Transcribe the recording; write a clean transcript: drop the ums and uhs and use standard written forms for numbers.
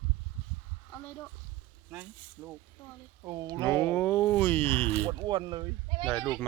เอาเลยโด ไหนลูก ตัวเลย โอ้ โอ้ย อ้วนๆเลย ได้ลูก